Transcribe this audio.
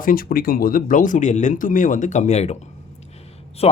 Inch பிடிக்கும்போது ப்ளவுஸுடைய லென்த்துமே வந்து கம்மியாயிடும். ஸோ.